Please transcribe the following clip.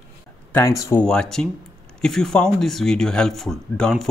Thanks for watching. If you found this video helpful, don't